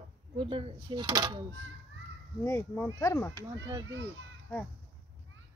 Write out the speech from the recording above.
Koca şey toplamış. Ne? Mantar mı? Mantar değil. He.